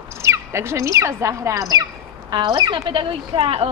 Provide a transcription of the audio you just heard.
Takže my sa zahráme. A lesná pedagogika.